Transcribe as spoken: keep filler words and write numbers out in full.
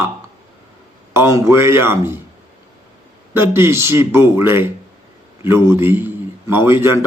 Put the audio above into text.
အောင်ပွဲရမည်သတ္တိရှိဖို့လဲလိုသည်မောင်အေးချမ်း။